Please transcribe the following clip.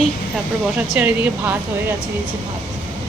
তারপর বসাচ্ছি। আর এদিকে ভাত হয়ে গেছে, এই যে ভাত।